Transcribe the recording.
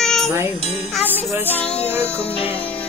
My wish was your command.